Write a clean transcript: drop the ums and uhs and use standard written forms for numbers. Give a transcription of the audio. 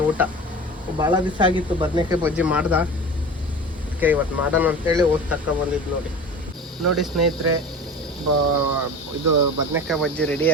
ಊಟ. ಭಾಳ ದಿವಸ ಆಗಿತ್ತು ಬದನೆಕಾಯಿ ಬಜ್ಜಿ ಮಾಡ್ದ, ಅದಕ್ಕೆ ಇವತ್ತು ಮಾಡೋಣ ಅಂತೇಳಿ ಹೋಗಿ ತಕ್ಕ ಬಂದಿದ್ದು ನೋಡಿ. ನೋಡಿ ಸ್ನೇಹಿತರೆ, ಇದು ಬದನೆಕಾಯಿ ಬಜ್ಜಿ ರೆಡಿ.